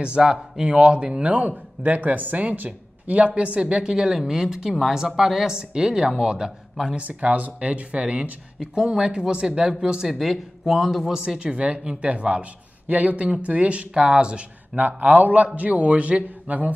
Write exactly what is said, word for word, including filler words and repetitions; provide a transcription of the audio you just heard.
Em ordem não decrescente e a perceber aquele elemento que mais aparece. Ele é a moda, mas nesse caso é diferente. E como é que você deve proceder quando você tiver intervalos? E aí eu tenho três casos. Na aula de hoje, nós vamos